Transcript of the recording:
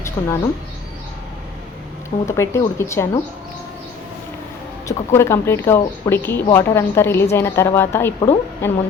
ఉడికించుకున్నాను. మూత పెట్టి ఉడికించాను. చుక్కకూర కంప్లీట్గా ఉడికి వాటర్ అంతా రిలీజ్ అయిన తర్వాత ఇప్పుడు నేను ముందు.